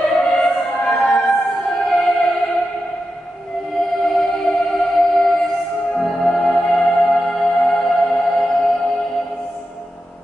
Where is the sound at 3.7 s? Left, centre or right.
Centre.